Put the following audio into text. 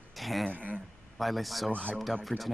Damn, Lyla's so hyped up for tonight.